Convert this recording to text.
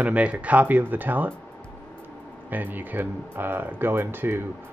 Going to make a copy of the talent, and you can go into